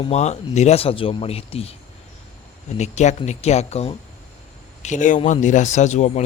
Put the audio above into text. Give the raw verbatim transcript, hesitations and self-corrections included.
નિરાશા જોવા મળી હતી અને ક્યાંક ને ક્યાંક ખેલૈયાઓમાં નિરાશા જોવા મળી.